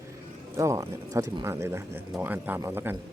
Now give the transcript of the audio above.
ก็เนี่ยเท่าที่ผมอ่านเลยนะเนี่ยลองอ่านตามเอาแล้วกัน